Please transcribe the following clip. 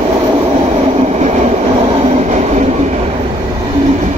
(no speech)